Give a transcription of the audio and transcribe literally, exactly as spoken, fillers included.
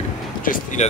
Just, you know.